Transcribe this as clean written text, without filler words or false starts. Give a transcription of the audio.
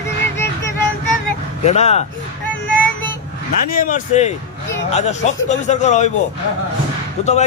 কেডা নানিয়ে মারছে? আচ্ছা, শক্ত বিচার করা হইব। তো ভাই।